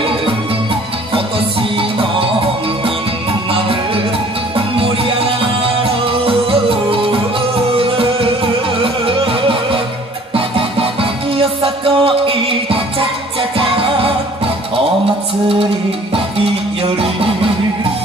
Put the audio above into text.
今年もみんなで盛り上がろう。よさこいチャチャチャお祭り日和。